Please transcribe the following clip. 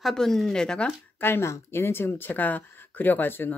화분에다가 깔망. 얘는 지금 제가 그려가지고.